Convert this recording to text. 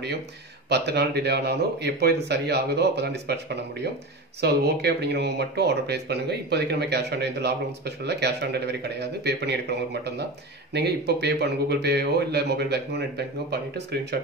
முடியும். 10 நாள் டிலே ஆனாலும் எப்போ இது சரியாகுதோ அப்போ தான் டிஸ்பேச் பண்ண முடியும். ஸோ அது ஓகே அப்படிங்கிறவங்க மட்டும் ஆர்டர் ப்ளேஸ் பண்ணுங்கள். இப்போதைக்கு நம்ம கேஷ் ஆன் இந்த லாக்டவுன் ஸ்பெஷலில் cash on delivery கிடையாது. பே பண்ணி எடுக்கிறவங்களுக்கு மட்டும்தான். நீங்கள் இப்போ பே பண்ண கூகுள் பேயோ இல்லை மொபைல் பேங்கிங்கோ நெட் பேங்கிங்கோ பண்ணிவிட்டு ஸ்க்ரீன்ஷாட்.